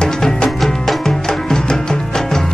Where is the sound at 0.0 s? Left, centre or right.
Centre.